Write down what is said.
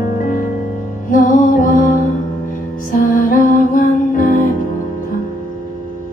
너와 사랑한 날보다.